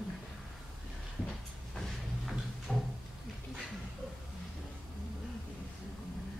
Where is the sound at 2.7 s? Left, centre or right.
Centre.